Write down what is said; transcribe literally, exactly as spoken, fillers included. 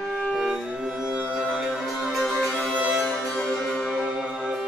(no speech)